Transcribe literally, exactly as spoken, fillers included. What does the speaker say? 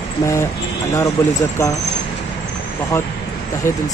मैं अल्लाह रब्बुल इज़्ज़त का बहुत तहे दिल।